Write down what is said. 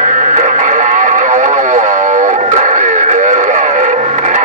The clock on the wall said that's all.